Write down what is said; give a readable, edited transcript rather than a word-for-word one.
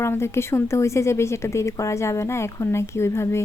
আমাদেরকে শুনতে হয়েছে যে বেশি একটা দেরি করা যাবে না, এখন নাকি ওইভাবে।